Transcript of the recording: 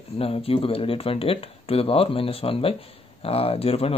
क्युको value 8.8 to the power minus 1 by 0.